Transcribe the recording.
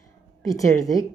Bitirdik.